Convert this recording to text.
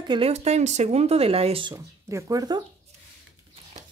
Que Leo está en segundo de la ESO, ¿de acuerdo?